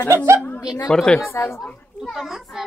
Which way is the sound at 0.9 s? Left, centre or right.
Centre.